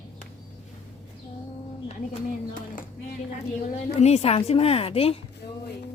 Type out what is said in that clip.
เอออันนี้ก็แม่นเนาะนี่กินนาทีกันเลยเนาะ อันนี้35ดิ โดย